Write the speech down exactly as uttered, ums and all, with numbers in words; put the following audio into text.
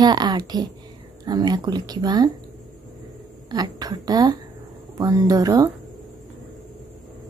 ଆଠ। ଆମେ ୟାକୁ ଲେଖିବା ଆଠଟା ପନ୍ଦର।